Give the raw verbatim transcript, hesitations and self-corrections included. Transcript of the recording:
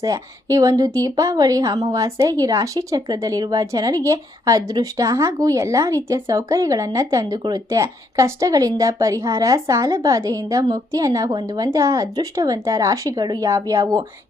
ಈ ಒಂದು ದೀಪಾವಳಿ ಅಮಾವಾಸ್ಯೆ ಈ ರಾಶಿ ಚಕ್ರದಲ್ಲಿರುವ ಜನರಿಗೆ ಅದೃಷ್ಟ ಹಾಗೂ ಎಲ್ಲ ರೀತಿಯ ಸೌಕರ್ಯಗಳನ್ನು ತಂದುಕೊಡುತ್ತೆ. ಕಷ್ಟಗಳಿಂದ ಪರಿಹಾರ, ಸಾಲಬಾಧೆಯಿಂದ ಮುಕ್ತಿಯನ್ನು ಹೊಂದುವಂತಹ ಅದೃಷ್ಟವಂತ ರಾಶಿಗಳು ಯಾವ್ಯಾವು?